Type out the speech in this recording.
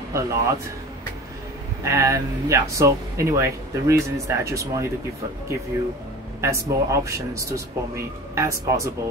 a lot. And yeah, so anyway, the reason is that I just wanted to give you as more options to support me as possible.